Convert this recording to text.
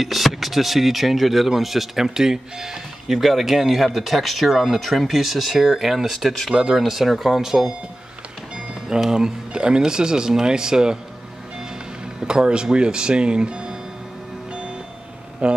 Sixta CD changer, the other one's just empty. You've got, again, you have the texture on the trim pieces here and the stitched leather in the center console. I mean, this is as nice a car as we have seen.